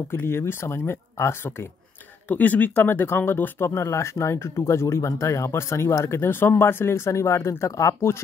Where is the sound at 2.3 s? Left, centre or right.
Left.